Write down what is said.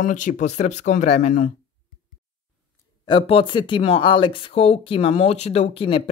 Ponoći po srpskom vremenu. Podsjetimo, Alex Hawke ima moć da ukine.